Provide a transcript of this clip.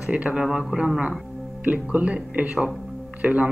এটা ব্যবহার করে আমরা ক্লিক করলে এইসব যেগুলো।